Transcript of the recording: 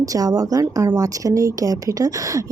চা বাগান আর মাঝখানে এই ক্যাফেটা।